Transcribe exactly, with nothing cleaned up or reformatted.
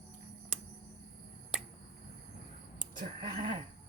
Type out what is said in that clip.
จ้า